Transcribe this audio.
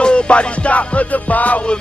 Nobody stop or devour.